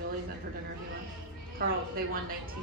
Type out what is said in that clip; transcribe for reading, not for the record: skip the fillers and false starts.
Julie's in for dinner if you want. Carl, they won 19.